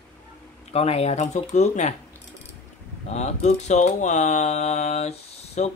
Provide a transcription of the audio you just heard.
Con này thông số cước nè. Đó, cước số.